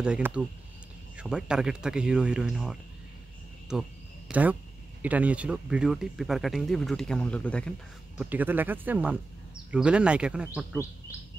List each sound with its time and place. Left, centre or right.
0.0 s speech: centre
8.2 s speech: centre